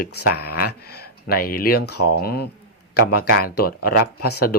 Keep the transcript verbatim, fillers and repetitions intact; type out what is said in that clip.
ศึกษา ในเรื่องของกรรมการตรวจรับพัสดุ